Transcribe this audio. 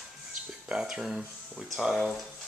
Nice big bathroom, fully tiled.